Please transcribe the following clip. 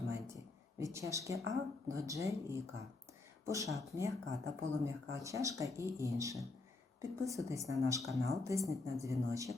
Від чашки А до G і К. Пушап, м'яка та полум'яка чашка і інше. Підписуйтесь на наш канал, тисніть на дзвіночок.